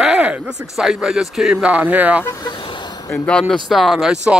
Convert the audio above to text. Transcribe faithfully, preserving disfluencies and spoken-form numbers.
Man, this excitement, I just came down here and Dundas. I saw.